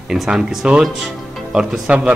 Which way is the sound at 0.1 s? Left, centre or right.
Centre.